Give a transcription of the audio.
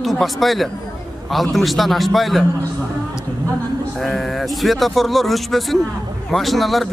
Баспайлы, 60тан ашпайлы, светофорлор өчпөсүн, машиналар.